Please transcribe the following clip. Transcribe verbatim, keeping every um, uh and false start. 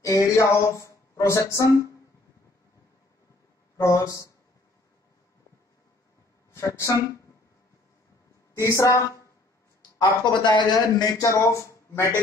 Area of cross section, cross section. तीसरा आपको बताया गया है nature of material.